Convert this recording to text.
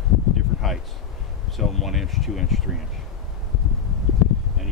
Different heights. Sell them 1 inch, 2 inch, 3 inch. And